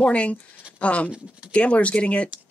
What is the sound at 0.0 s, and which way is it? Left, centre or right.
Speech, left.